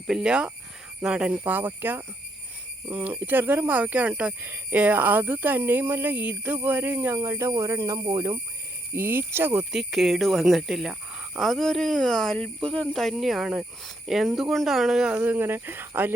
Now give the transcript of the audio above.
ഇല്ല, നാടൻ പാവയ്ക്ക, ചെറുതരം പാവയ്ക്കാണ് കേട്ടോ. അത് തന്നെയുമല്ല, ഇതുവരെ ഞങ്ങളുടെ ഒരെണ്ണം പോലും ഈച്ച കൊത്തി കേട് വന്നിട്ടില്ല. അതൊരു അത്ഭുതം തന്നെയാണ്. എന്തുകൊണ്ടാണ് അതിങ്ങനെ?